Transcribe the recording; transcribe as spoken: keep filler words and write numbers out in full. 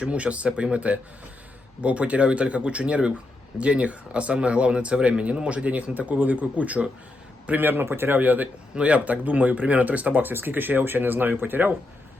Чому, зараз все поймете. Бо потеряв Віталька кучу нервів, денег, а саме головне — це времени. Ну, може, денег не таку велику кучу. Примерно потеряв я, ну, я б так думаю, примерно триста баксів. Скільки ще, я взагалі не знаю, потеряв.